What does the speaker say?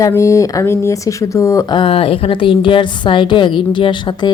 আমি আমি নিয়েছি শুধু এখানে তো ইন্ডিয়ার সাইডে, ইন্ডিয়ার সাথে।